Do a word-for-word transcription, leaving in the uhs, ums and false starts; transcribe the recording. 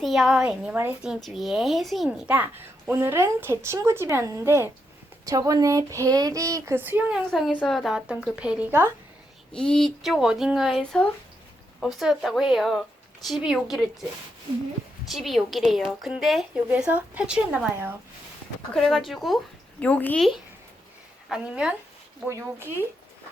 안녕하세요. 애니멀 티비의 혜수입니다. 오늘은 제 친구 집에 왔는데 저번에 베리 그 수영 영상에서 나왔던 그 베리가 이쪽 어딘가에서 없어졌다고 해요. 집이 여기랬지? 집이 여기래요. 근데 여기에서 탈출했나봐요. 그래가지고 여기 아니면 뭐 여기.